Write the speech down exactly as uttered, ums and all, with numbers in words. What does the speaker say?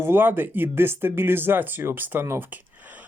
Влади і дестабілізацію обстановки.